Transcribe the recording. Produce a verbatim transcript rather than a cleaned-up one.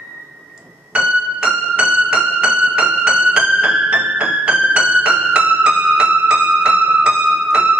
(no speech)